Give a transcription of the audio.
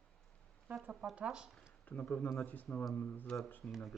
Na co patrzasz? Czy na pewno nacisnąłem zacznij nagrywać?